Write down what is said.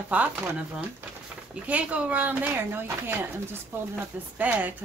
Off one of them. You can't go wrong there. No, you can't. I'm just folding up this bag.